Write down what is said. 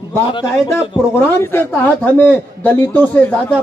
बाकायदा प्रोग्राम के तहत हमें दलितों से ज़्यादा।